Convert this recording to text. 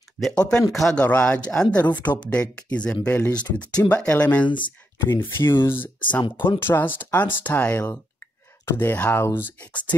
The open car garage and the rooftop deck is embellished with timber elements to infuse some contrast and style to the house exterior.